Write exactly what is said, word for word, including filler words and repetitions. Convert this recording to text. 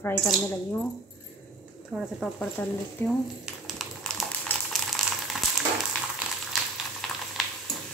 Fry करने लगी हूँ, थोड़ा सा पापड़ तल लेती हूँ।